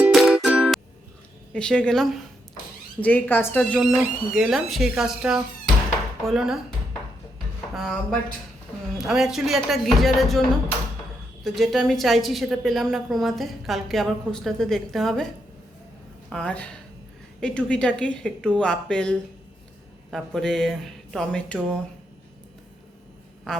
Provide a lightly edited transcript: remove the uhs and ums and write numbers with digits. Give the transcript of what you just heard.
এসে গেলাম, যেই কাজটার জন্য গেলাম সেই কাজটা হলো না। বাট আমি অ্যাকচুয়ালি একটা গিজারের জন্য, তো যেটা আমি চাইছি সেটা পেলাম না ক্রোমাতে, কালকে আবার খোসলাতে দেখতে হবে। আর এই টুকিটাকি একটু আপেল, তারপরে টমেটো।